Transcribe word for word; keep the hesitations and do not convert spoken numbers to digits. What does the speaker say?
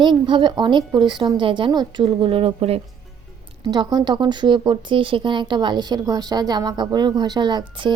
অনেকভাবে অনেক পরিশ্রম যায় জানো চুলগুলোর ওপরে। যখন তখন শুয়ে পড়ছি, সেখানে একটা বালিশের ঘষা, জামা কাপড়ের ঘষা লাগছে।